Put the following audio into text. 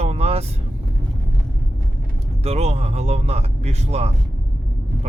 У нас дорога головна пішла.